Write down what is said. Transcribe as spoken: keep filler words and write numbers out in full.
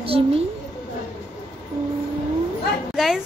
Jimmy. Guys.